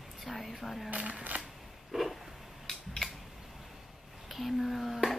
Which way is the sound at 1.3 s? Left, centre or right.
Right.